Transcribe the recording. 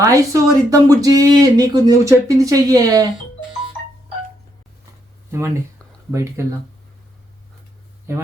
Voice over ఇద్దాం బుజ్జి, నీకు నువ్వు చెప్పింది చెయ్యే. ఏమండి, బయటికి వెళ్దాం.